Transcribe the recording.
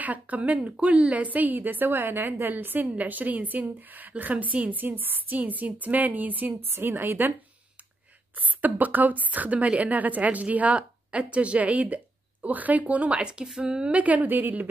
حق من كل سيده، سواء عندها السن 20، سن 50، سن 60، سن 80، سن 90 أيضا، تطبقها وتستخدمها لأنها غتعالج ليها التجاعيد واخا يكونوا ما عرفت كيف ما كانوا دايرين.